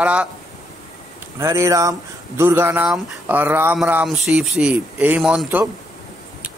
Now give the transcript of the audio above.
হরে রাম দুর্গা নাম রাম রাম শিব শিব এই মন্ত্র।